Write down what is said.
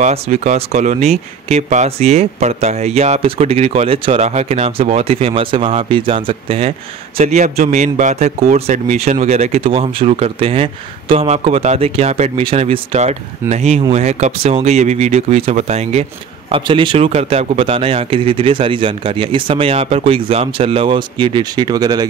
आवास विकास कॉलोनी के पास ये पड़ता है, या आप इसको डिग्री कॉलेज चौराहा के नाम से बहुत ही फेमस है, वहाँ भी जान सकते हैं। चलिए अब जो मेन बात है कोर्स एडमिशन वगैरह की, तो वो हम शुरू करते हैं। तो हम आपको बता दें कि यहाँ पे एडमिशन अभी स्टार्ट नहीं हुए हैं, कब से होंगे ये भी वीडियो के बीच में बताएंगे। अब चलिए शुरू करते हैं आपको बताना यहाँ की धीरे धीरे सारी जानकारियाँ। इस समय यहाँ पर कोई एग्ज़ाम चल रहा हुआ, उसकी डेट शीट वगैरह लगी।